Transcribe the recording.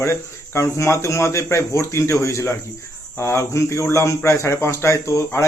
কারণ ঘুমাতে ঘুমাতে প্রায় ভোর 3টে হয়েছিল আর কি। আর ঘুম থেকে উঠলাম প্রায় 5:30টায়, তো 2.5।